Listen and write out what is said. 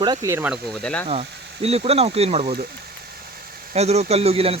ಕೂಡ ಕ್ಲಿಯರ್ ಮಾಡ್ಕೋಬೋದಲ್ಲ? ಹಾಂ, ಇಲ್ಲಿ ಕೂಡ ನಾವು ಕ್ಲೀನ್ ಮಾಡ್ಬೋದು. ಏನಾದರೂ ಕಲ್ಲು ಗಿಲ್ಲು.